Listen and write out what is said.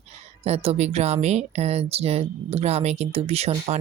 তবে গ্রামে কিন্তু ভীষণ পানি।